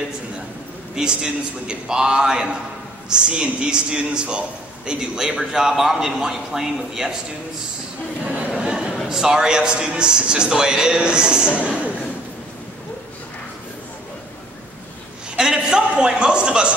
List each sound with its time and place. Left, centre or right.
0.9 s a man's voice: centre
8.5 s a sound: centre
9.1 s a man's voice: centre
15.3 s a man's voice: centre